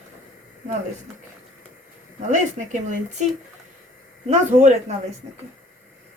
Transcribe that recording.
Налисники. Налисники, млинці. У нас говорять налисники.